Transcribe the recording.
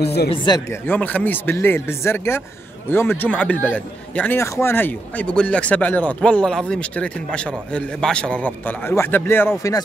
بالزرقاء، يوم الخميس بالليل بالزرقاء، ويوم الجمعة بالبلد. يعني يا اخوان هيو هي بقول لك 7 ليرات، والله العظيم اشتريتهن ب 10 الربطه، الواحدة بليرة، وفي ناس.